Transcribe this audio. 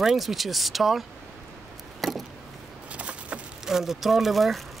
Rings, which is star, and the throw lever.